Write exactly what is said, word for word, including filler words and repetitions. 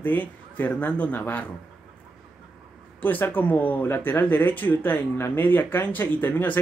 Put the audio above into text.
De Fernando Navarro. Puede estar como lateral derecho y ahorita en la media cancha y también hacer.